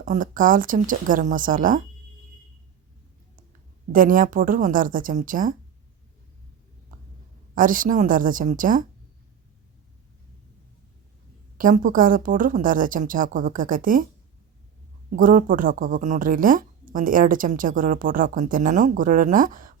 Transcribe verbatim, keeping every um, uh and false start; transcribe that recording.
ಒಂದು ಕಾಲು ಚಮಚ ಗರಂ ಮಸಾಲ, ಧನಿಯಾ ಪೌಡ್ರು ಒಂದು ಅರ್ಧ ಚಮಚ, ಅರಿಶಿನ ಒಂದು ಅರ್ಧ ಚಮಚ, ಕೆಂಪು ಖಾರದ ಪೌಡ್ರು ಒಂದು ಅರ್ಧ ಚಮಚ ಹಾಕ್ಕೋಬೇಕಾಕತಿ. ಗುರುಳು ಪೌಡ್ರ್ ಹಾಕ್ಕೋಬೇಕು ನೋಡ್ರಿ. ಇಲ್ಲಿ ಒಂದು ಎರಡು ಚಮಚ ಗುರುಳು ಪೌಡ್ರ್ ಹಾಕ್ಕೊತೀನಿ ನಾನು. ಗುರುಳನ್ನ.